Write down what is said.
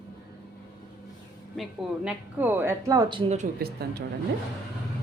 మీకు నెక్ ఎట్లా వచ్చిందో చూపిస్తాను చూడండి.